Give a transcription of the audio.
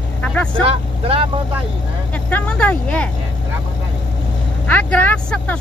Abração. Tramandaí, né? É Tramandaí, é. É, Tramandaí. A Graça tá.